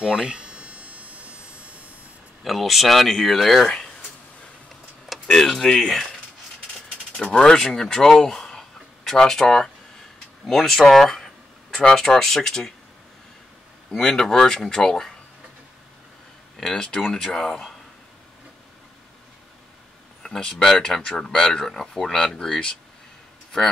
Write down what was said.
20. That little sound you hear there is the diversion control TriStar Morningstar TriStar 60 wind diversion controller, and it's doing the job. And that's the battery temperature of the batteries right now, 49 degrees.